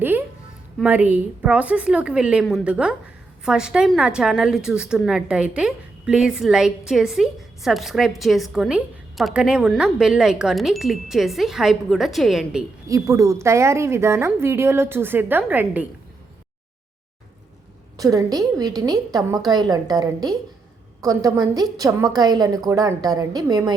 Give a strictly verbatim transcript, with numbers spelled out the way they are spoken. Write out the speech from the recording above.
మరి ప్రాసెస్లోకి వెళ్ళే ముందుగా ఫస్ట్ టైం నా ఛానల్ని చూస్తున్నట్టయితే ప్లీజ్ లైక్ చేసి సబ్స్క్రైబ్ చేసుకొని పక్కనే ఉన్న బెల్ ఐకాన్ని క్లిక్ చేసి హైప్ కూడా చేయండి. ఇప్పుడు తయారీ విధానం వీడియోలో చూసేద్దాం రండి. చూడండి, వీటిని తమ్మకాయలు అంటారండి. కొంతమంది చెమ్మకాయలు అని కూడా అంటారండి. మేము.